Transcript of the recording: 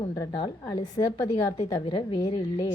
ஒன்றென்றால் அது சிலப்பதிகாரத்தை தவிர வேறு இல்லை.